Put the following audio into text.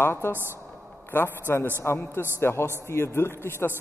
Vaters, Kraft seines Amtes, der Hostie wirklich das